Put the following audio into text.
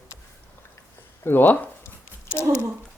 일로 와.